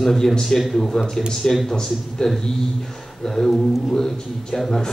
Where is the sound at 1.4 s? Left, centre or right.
Centre.